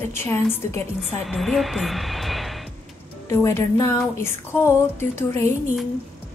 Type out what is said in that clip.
A chance to get inside the real plane. The weather now is cold due to raining.